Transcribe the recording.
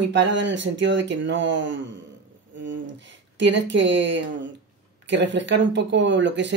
Parada en el sentido de que no tienes que refrescar un poco lo que es.